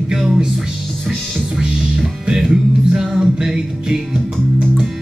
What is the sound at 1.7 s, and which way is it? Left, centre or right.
Music, centre.